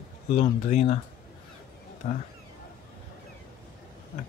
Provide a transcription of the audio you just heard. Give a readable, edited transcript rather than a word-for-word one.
Londrina, tá?